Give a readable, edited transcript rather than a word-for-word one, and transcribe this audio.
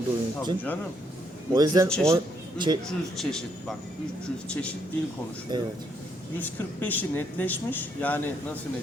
Tabii Için. canım. O yüzden 300 çeşit, 300 çeşit bak, 300 çeşit dil konuşuluyor. Evet. 145'i netleşmiş. Yani nasıl?